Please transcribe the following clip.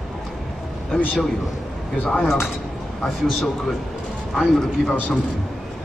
Let me show you, because I feel so good. I'm going to give out something.